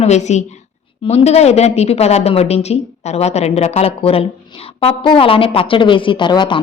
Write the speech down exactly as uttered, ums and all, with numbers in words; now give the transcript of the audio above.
వేసి ముందుగా ఏదైనా తీపి పదార్థం వడ్డించి తరువాత రెండు రకాల కూరలు, పప్పు అలానే పచ్చడి వేసి తరువాత.